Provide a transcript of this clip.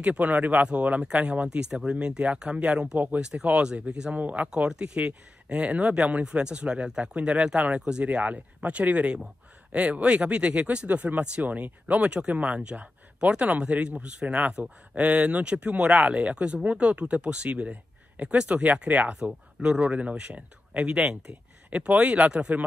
Che poi non è arrivato la meccanica quantistica probabilmente a cambiare un po' queste cose, perché siamo accorti che noi abbiamo un'influenza sulla realtà, quindi la realtà non è così reale, ma ci arriveremo. E voi capite che queste due affermazioni, l'uomo è ciò che mangia, portano a un materialismo più sfrenato, non c'è più morale, a questo punto tutto è possibile. È questo che ha creato l'orrore del Novecento, è evidente. E poi l'altra affermazione.